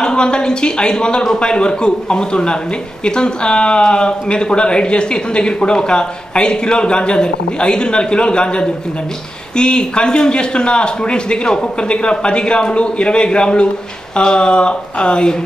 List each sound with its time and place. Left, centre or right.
0.0 s speech: left